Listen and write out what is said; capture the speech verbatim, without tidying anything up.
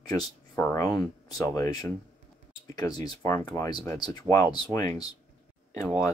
just for our own salvation, because these farm commodities have had such wild swings. And while I